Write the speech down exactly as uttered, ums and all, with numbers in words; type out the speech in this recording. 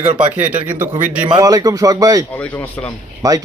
পাখি, এটার কিন্তু খুবই ডিমান্ড। ওয়ালাইকুম সোহাগ ভাই। ওয়ালাইকুম আসসালাম। ভাই।